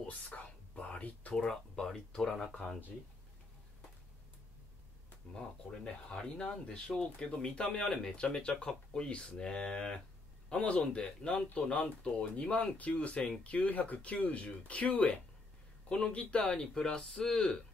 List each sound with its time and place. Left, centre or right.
0.3 s whispering: left
1.3 s speech: centre
6.0 s speech: centre